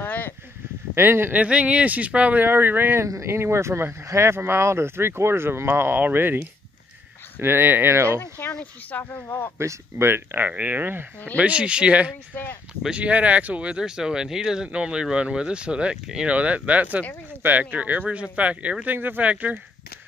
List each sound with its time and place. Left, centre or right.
0.0 s a sound: left
0.9 s speech: right
1.3 s speech: centre
3.0 s speech: right
8.2 s speech: left
9.6 s speech: right
11.3 s speech: centre